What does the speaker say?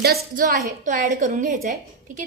Dust जो आहे तो ॲड करून घ्यायचा आहे, ठीक आहे.